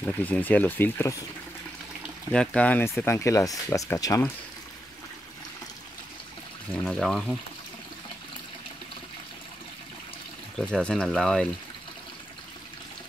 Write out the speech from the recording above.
La eficiencia de los filtros. Y acá en este tanque las cachamas. Se ven allá abajo. Siempre se hacen al lado del.